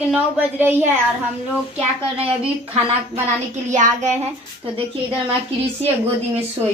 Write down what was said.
9 बज रही है और हम लोग क्या कर रहे हैं, अभी खाना बनाने के लिए आ गए हैं। तो देखिए इधर हमारा कृषि है, गोदी में सोई।